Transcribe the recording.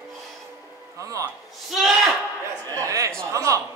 Come on. Yes, come on.